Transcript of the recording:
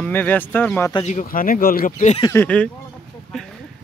मैं व्यस्त और माता जी को खाने गोलगप्पे।